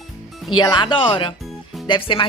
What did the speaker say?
E ela adora. Deve ser mais